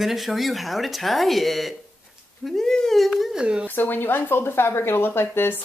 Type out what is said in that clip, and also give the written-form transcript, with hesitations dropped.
I'm gonna show you how to tie it. Woo. So when you unfold the fabric, it'll look like this.